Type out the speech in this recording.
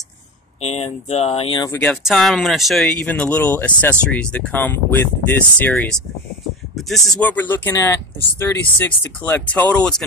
And, you know, if we have time, I'm going to show you even the little accessories that come with this series. But this is what we're looking at. There's 36 to collect total. It's going